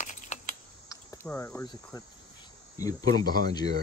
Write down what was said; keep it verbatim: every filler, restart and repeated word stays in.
All right, where's the clip? You put them behind you.